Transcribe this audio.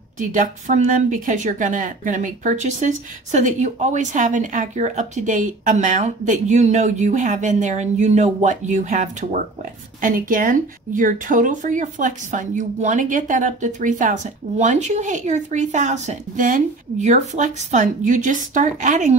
Deduct from them because you're gonna make purchases, so that you always have an accurate, up-to-date amount that you know you have in there and you know what you have to work with. And again, your total for your FlexFund, you want to get that up to 3,000. Once you hit your 3,000, then your flex fund, you just start adding.